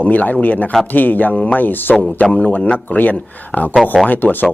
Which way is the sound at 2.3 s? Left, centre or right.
Left.